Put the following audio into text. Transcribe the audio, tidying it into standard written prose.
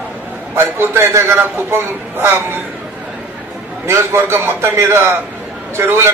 అది పూర్తయితే కనుక కుప్పం నియోజకవర్గం మొత్తం మీద చెరువుల.